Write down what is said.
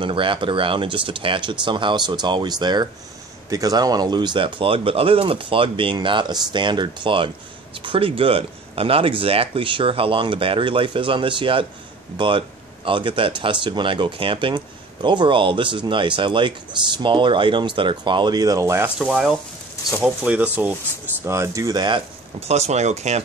Then wrap it around and just attach it somehow so it's always there, because I don't want to lose that plug. But other than the plug being not a standard plug, it's pretty good. I'm not exactly sure how long the battery life is on this yet, but I'll get that tested when I go camping. But overall, this is nice. I like smaller items that are quality that'll last a while. So hopefully this will do that. And plus, when I go camping,